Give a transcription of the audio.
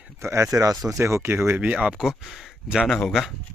तो ऐसे रास्तों से होके हुए भी आपको जाना होगा।